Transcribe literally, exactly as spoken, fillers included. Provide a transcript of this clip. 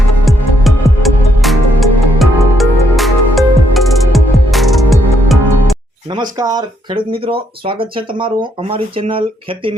નમસ્કાર ખેડૂત મિત્રો, સ્વાગત છે તમારું અમારી ચેનલ ખેતી.